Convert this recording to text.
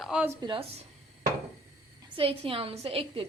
Az biraz zeytinyağımızı ekledik.